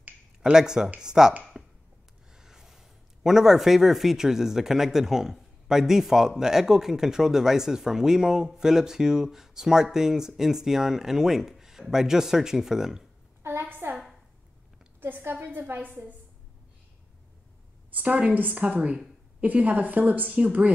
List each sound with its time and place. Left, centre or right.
0.4 s speech: centre
1.5 s a sound: centre
2.3 s speech: centre
13.4 s a sound: right
15.0 s a woman's voice: right
17.9 s a woman's voice: right